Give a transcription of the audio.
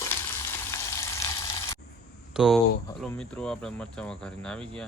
તો હલો મિત્રો, આપણે મરચાં વઘારીને આવી ગયા.